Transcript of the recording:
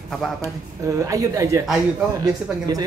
Apa-apa nih? Ayud aja. Ayud. Oh, biasa panggil Biasanya.